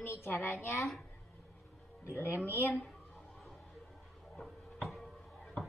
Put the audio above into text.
Ini caranya dilemin.